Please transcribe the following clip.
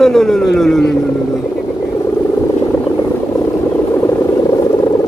Loh.